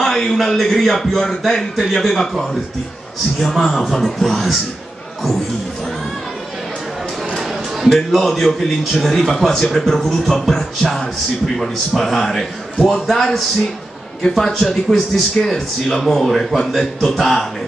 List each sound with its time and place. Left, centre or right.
0.0 s a man's voice: centre
8.1 s a man's voice: centre